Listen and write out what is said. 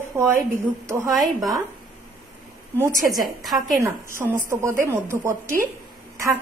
হয়, বিলুপ্ত হয় বা মুছে যায়, থাকে না, সমস্ত পদে মধ্যপদটি থাকে।